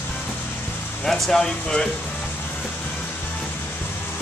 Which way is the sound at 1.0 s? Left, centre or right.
Centre.